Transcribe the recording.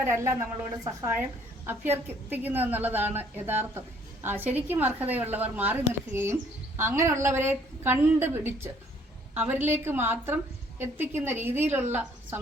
നമ്മളോട് സഹായം അഭ്യർത്ഥിക്കുന്നതെന്നുള്ളതാണ് യഥാർത്ഥം. ശരിക്കും അർഹതയുള്ളവർ മാറി നിൽക്കുകയും അങ്ങനെയുള്ളവരെ കണ്ടുപിടിച്ച് അവരിലേക്ക് മാത്രം എത്തിക്കുന്ന രീതിയിലുള്ള.